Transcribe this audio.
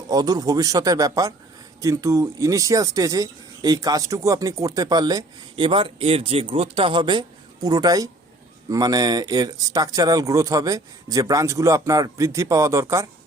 অদূর ভবিষ্যতের ব্যাপার, কিন্তু ইনিশিয়াল স্টেজে এই কাজটুকু আপনি করতে পারলে এবার এর যে গ্রোথটা হবে পুরোটাই মানে এর স্ট্রাকচারাল গ্রোথ হবে, যে ব্রাঞ্চগুলো আপনার বৃদ্ধি পাওয়া দরকার।